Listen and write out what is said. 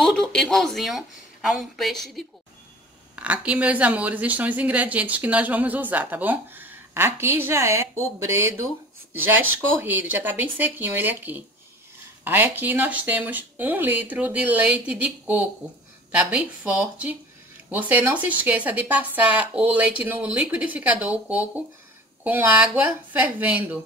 Tudo igualzinho a um peixe de coco. Aqui, meus amores, estão os ingredientes que nós vamos usar, tá bom? Aqui já é o bredo já escorrido, já tá bem sequinho ele aqui. Aí aqui nós temos 1 litro de leite de coco, tá bem forte. Você não se esqueça de passar o leite no liquidificador, o coco, com água fervendo.